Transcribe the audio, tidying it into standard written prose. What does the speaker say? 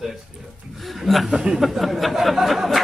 Text you.